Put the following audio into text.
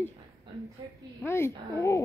On Turkey. Hi. Oh.